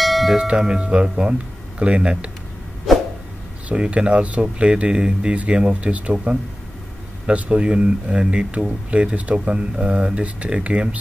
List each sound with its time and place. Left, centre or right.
0.0 s bell: centre
0.4 s speech: centre
2.9 s a sound: centre
3.6 s speech: right
7.2 s speech: right